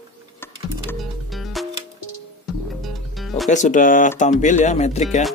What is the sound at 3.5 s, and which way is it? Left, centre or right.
Speech, left.